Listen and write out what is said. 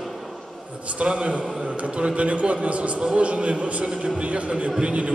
Страны, которые далеко от нас расположены, но все-таки приехали и приняли.